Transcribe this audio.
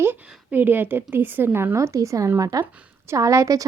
Video అయితే తీసాను అనమాట. చాలా అయితే.